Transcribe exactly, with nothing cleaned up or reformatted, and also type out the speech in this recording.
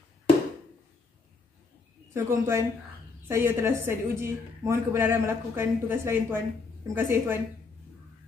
Assalamualaikum, Tuan. Saya telah selesai diuji. Mohon kebenaran melakukan tugas lain, Tuan. Terima kasih, Tuan.